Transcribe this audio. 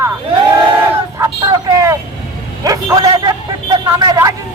ছাত্রকে স্কুলে নেতৃত্বের নামে র্যাগিং।